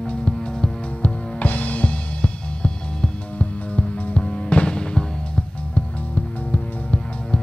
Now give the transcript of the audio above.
(no speech)